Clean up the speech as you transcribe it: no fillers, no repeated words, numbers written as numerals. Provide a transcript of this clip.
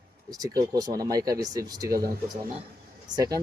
Sticker కోసం అన్న, mica sticker దానికోసం అన్న. సెకండ్.